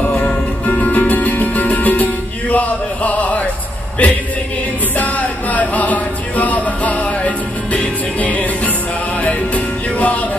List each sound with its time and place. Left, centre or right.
0.2 s music: left
2.5 s a sound: left
4.0 s music: left